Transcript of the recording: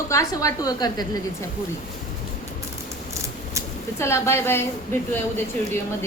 लोक असं वाटोळ करतात लगेच ह्या पुरी. तर चला, बाय बाय, भेटूया उद्याच्या व्हिडिओमध्ये.